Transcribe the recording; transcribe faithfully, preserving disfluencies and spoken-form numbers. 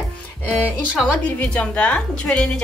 E, İnşallah bir videomda çörəyi necə